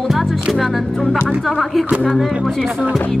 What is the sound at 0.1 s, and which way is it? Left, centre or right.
Speech, centre.